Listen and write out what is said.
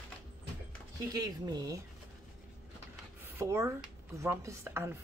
He gave me 4 Grumpus on